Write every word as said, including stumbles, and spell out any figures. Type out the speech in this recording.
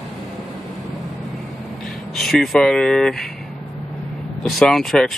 Street Fighter, the soundtrack.